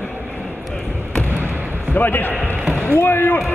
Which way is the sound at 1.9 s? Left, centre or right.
Left.